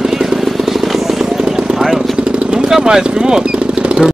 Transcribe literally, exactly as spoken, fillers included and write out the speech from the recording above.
Nunca mais, filmou?